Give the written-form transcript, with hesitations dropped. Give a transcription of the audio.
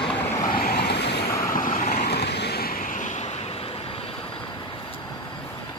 (no speech)